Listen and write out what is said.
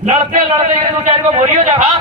लड़ते लड़ते दो चार गो मरियो जा।